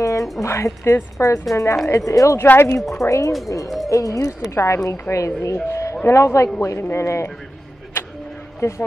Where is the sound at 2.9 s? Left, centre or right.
Left.